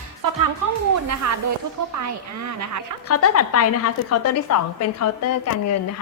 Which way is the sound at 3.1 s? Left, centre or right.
Left.